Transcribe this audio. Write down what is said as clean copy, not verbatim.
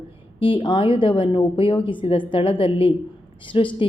ಈ ಆಯುಧವನ್ನು ಉಪಯೋಗಿಸಿದ ಸ್ಥಳದಲ್ಲಿ ಸೃಷ್ಟಿಯು.